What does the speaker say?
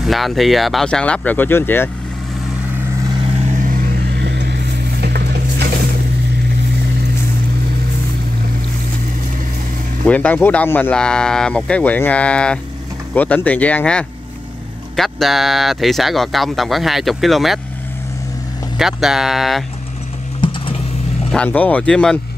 Nền thì bao san lấp rồi cô chú anh chị ơi. Huyện Tân Phú Đông mình là một cái huyện của tỉnh Tiền Giang ha. Cách thị xã Gò Công tầm khoảng 20 km. Cách thành phố Hồ Chí Minh.